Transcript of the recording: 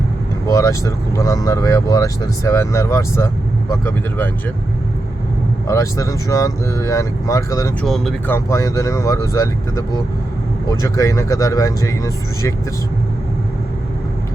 Yani bu araçları kullananlar veya bu araçları sevenler varsa bakabilir bence. Araçların şu an yani markaların çoğunda bir kampanya dönemi var. Özellikle de bu Ocak ayına kadar bence yine sürecektir.